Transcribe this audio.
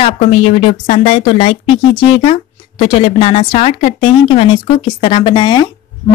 आपको मेरी ये वीडियो पसंद आए तो लाइक भी कीजिएगा। तो चलिए बनाना स्टार्ट करते हैं कि मैंने इसको किस तरह बनाया है।